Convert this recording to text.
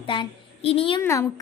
ഇനിയും നമുക്ക്.